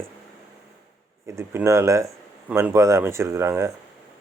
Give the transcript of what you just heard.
இது பின்னால் மண்பாதை அமைச்சிருக்கிறாங்க.